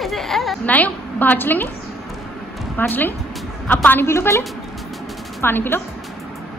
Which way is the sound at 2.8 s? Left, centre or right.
Centre.